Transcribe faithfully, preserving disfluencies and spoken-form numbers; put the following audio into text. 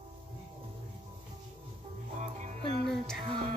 On the tower.